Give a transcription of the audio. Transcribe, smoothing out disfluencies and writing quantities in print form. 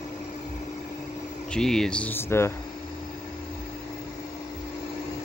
Geez, this is the